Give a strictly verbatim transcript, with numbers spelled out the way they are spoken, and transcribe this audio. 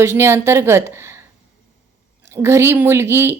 योजनेअंतर्गत घरी मुलगी.